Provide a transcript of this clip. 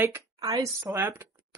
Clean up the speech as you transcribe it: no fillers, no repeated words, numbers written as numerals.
Like, I slept.